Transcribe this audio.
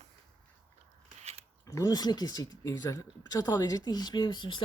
Bunun üstüne kesecektik ne güzel. Çatal yiyecektik, hiçbirimiz.